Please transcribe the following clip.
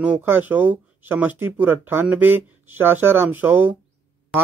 Nokha 100, Samastipur 98, Sasaram 100।